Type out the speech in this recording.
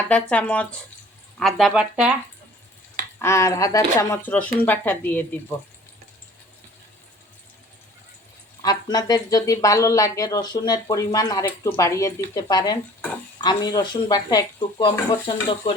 আধা চামচ আদা বাটা আর আধা চামচ রসুন বাটা দিয়ে দিব। আপনাদের যদি ভালো লাগে রসুনের পরিমাণ আর একটু বাড়িয়ে দিতে পারেন। আমি রসুন বাটা একটু কম পছন্দ করি।